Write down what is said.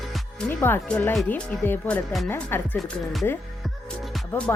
ഇനി ബാക്കിയുള്ള അരിയും ഇതേപോലെ തന്നെ അരച്ചെടുക്കുന്നുണ്ട്. അപ്പോൾ